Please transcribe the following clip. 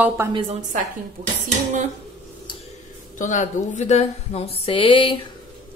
O parmesão de saquinho por cima. Tô na dúvida, não sei.